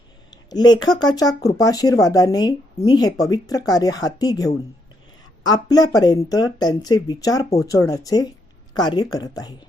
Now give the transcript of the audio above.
लेखकाच्या कृपाशीर्वादाने मी हे पवित्र कार्य हाती घेऊन आपल्यापर्यंत त्यांचे विचार पोहोचवण्याचे कार्य करत आहे.